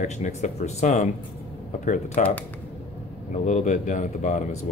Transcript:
Except for some up here at the top and a little bit down at the bottom as well.